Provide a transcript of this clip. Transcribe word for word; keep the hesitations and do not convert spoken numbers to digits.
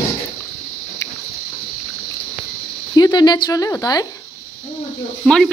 यो त नेचुरलै हो त है। मनी।